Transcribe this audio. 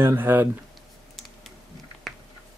Head.